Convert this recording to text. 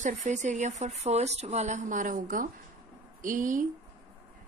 Surface area for first वाला हमारा होगा E।